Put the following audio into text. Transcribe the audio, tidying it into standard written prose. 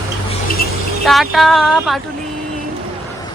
Tata Patuli.